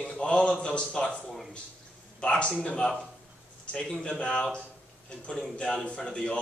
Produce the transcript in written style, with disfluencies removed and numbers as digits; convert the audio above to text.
All of those thought forms, boxing them up, taking them out, and putting them down in front of the